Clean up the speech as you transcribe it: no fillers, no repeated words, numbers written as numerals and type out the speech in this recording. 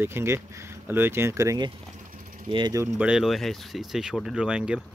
देखेंगे, alloy change करेंगे। ये जो बड़े अलॉय है इससे छोटे डलवाएंगे।